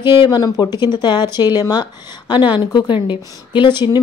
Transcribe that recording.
మనం పొట్టు కింద తయారు చేయలేమా అని అనుకోకండి. ఇలా చిన్ని.